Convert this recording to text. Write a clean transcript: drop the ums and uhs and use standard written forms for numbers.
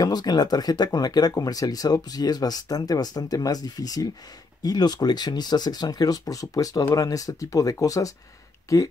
Digamos que en la tarjeta con la que era comercializado, pues sí es bastante, bastante más difícil. Y los coleccionistas extranjeros, por supuesto, adoran este tipo de cosas que